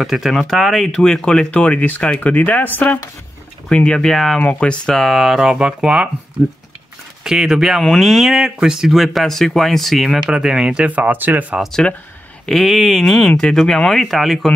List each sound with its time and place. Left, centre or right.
0.0 s speech: centre
4.4 s speech: centre
4.8 s speech: centre
7.2 s speech: centre
10.9 s speech: right
11.8 s speech: centre